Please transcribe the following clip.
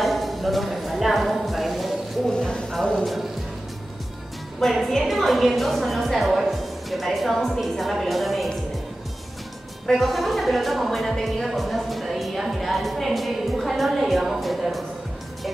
No nos resbalamos, caemos una a una. Bueno, el siguiente movimiento son los airworks, que para eso vamos a utilizar la pelota medicinal. Recogemos la pelota con buena técnica, con una sentadilla, mirada al frente y un jalón la llevamos frente al rostro.